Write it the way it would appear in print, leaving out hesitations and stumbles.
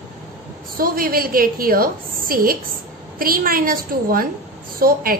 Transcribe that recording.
So we will get here 6, 3 minus 2 1, so x.